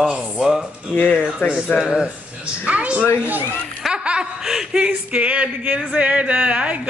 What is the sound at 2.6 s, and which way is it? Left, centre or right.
Speech, right.